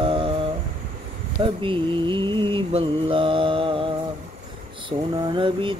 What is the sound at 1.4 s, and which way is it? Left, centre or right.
Mantra, centre.